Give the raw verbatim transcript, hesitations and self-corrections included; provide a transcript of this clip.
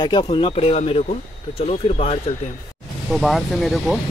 क्या क्या खोलना पड़ेगा मेरे को। तो चलो फिर बाहर चलते हैं। तो बाहर से मेरे को।